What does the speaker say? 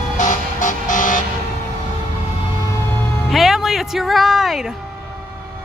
Hey Emily, it's your ride.